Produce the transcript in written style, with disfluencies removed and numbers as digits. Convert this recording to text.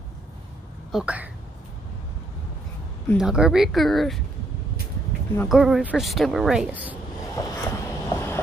Okay. I'm not gonna be good. I'm not gonna wait for stupid race.